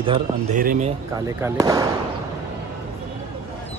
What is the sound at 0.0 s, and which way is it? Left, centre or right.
Speech, centre.